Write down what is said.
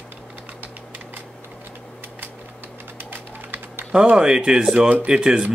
Oh, it is.